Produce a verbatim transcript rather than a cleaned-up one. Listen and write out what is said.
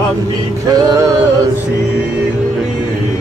Because he